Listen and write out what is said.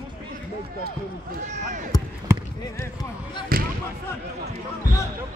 Make that 23.